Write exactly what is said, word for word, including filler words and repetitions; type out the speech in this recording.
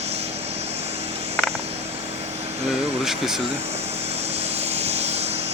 Ee, vuruş kesildi.